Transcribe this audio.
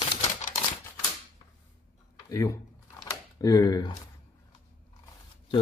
哎呦，哎呦呦呦！